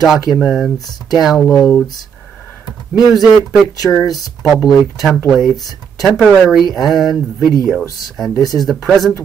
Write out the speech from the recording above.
documents, downloads, music, pictures, public, templates, temporary, and videos. And this is the present.